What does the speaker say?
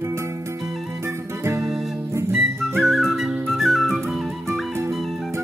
(no speech)